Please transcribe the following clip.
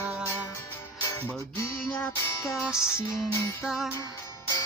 Mag-ingat ka, sinta.